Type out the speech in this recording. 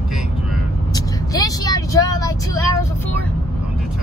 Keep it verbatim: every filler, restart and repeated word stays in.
Can't drive. Didn't she already drive like two hours before? I'm just trying.